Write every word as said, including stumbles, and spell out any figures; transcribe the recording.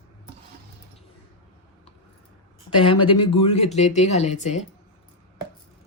आता ह्यामध्ये मी गूळ घेतले, ते घालायचे.